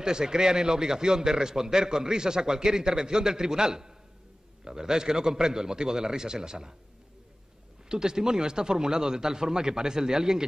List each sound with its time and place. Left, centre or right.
0.0 s a man's voice: right
7.9 s a man's voice: right